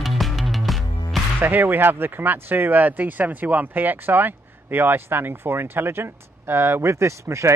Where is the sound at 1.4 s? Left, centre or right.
Right.